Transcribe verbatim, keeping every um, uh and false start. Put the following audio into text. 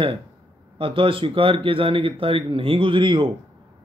है अथवा स्वीकार किए जाने की तारीख नहीं गुजरी हो।